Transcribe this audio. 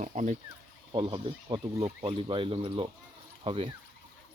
অনেক ফল হবে, কতগুলো ফলই বা এলোমেলো হবে।